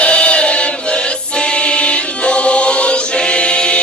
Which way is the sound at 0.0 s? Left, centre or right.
Left.